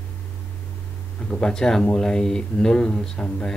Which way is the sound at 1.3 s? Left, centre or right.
Centre.